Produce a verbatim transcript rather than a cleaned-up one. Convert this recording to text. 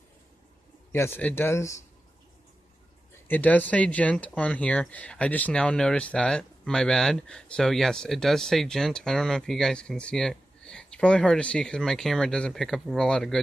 Yes, it does. It does say Gent on here. I just now noticed that. My bad. So yes, it does say Gent. I don't know if you guys can see it. It's probably hard to see because my camera doesn't pick up a lot of good.